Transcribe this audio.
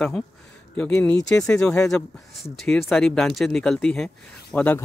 हूँ, क्योंकि नीचे से जो है जब ढेर सारी ब्रांचेज निकलती हैं पौधा।